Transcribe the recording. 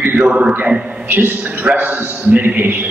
Read it over again, just addresses mitigation.